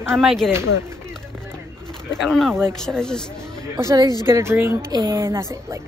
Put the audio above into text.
I might get it, look. Like, I don't know, like, should I just, or should I just get a drink and that's it? Like,